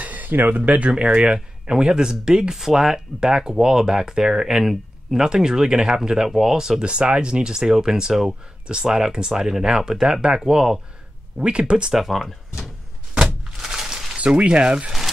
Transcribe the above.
You know, the bedroom area, and we have this big flat back wall back there, and nothing's really going to happen to that wall, so the sides need to stay open so the Slideout can slide in and out. But that back wall, we could put stuff on. So we have